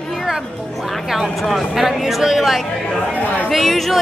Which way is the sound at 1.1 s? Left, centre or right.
Centre.